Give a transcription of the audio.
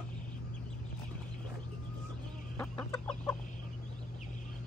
(no speech)